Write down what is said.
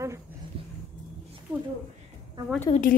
I want to.